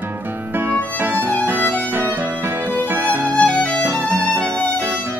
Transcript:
(no speech)